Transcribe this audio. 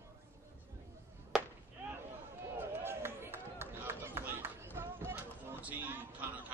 Now at the plate, number 14, Connor.